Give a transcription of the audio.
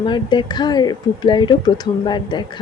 আমার দেখা আর পুপলাইয়েরও প্রথমবার দেখা।